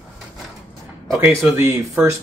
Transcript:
Okay, so the first